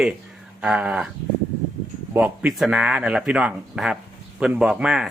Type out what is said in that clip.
บอกปริศนานั่นแหละพี่น้องนะครับ เพิ่นบอกมา